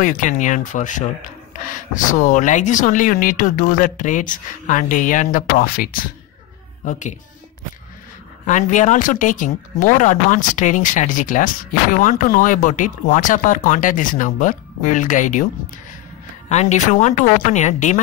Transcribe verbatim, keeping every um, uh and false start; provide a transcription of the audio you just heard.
You can earn for sure. So like this only you need to do the trades and earn the profits. Okay. And we are also taking more advanced trading strategy class. If you want to know about it, WhatsApp or contact this number, we will guide you. And if you want to open a demat